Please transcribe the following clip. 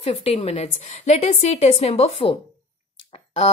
15 minutes. Let us see test number 4.